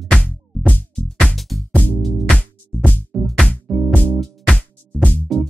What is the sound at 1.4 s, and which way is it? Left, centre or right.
Music, centre.